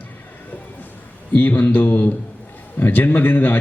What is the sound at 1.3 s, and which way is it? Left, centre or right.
A man's voice, left.